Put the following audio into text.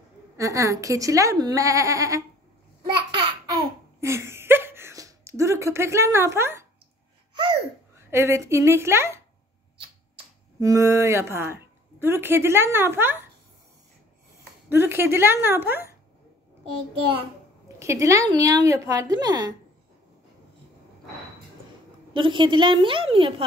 Aa, keçiler me. Duru, köpekler ne yapar? Evet, inekler mö yapar. Duru, kediler ne yapar? Duru, kediler ne yapar? Kediler miyav yapar, değil mi? Duru, kediler miyav mı yapar?